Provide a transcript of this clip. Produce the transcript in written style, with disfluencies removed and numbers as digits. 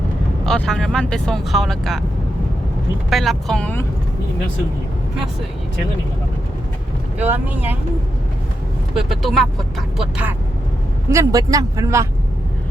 เอาถังน้ำมันไปส่งเขาแล้วก็ไปรับของ มีแนวซื้ออีก แม่สื่ออีก ใช้เงินอีกแล้วครับ เดี๋ยวว่ามีหยังเปิดประตูมาปวดผาดปวดผาดเงินเบิดยังเพิ่นว่า